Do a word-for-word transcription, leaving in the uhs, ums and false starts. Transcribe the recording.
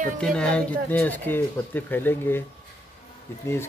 पत्ते नए हैं, जितने इसके पत्ते फैलेंगे जितनी।